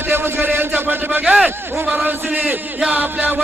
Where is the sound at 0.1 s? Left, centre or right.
Right.